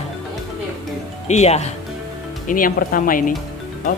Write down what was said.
Iya. Ini yang pertama ini.